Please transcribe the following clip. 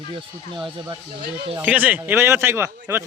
Video shoot নেওয়া হয়েছে, but ভিডিওতে ঠিক আছে, এবার থাকবা, এবার।